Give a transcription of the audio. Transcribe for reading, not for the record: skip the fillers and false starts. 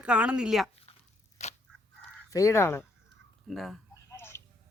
കാണുന്നില്ല. ഫെയ്ഡാണ്. എന്താ?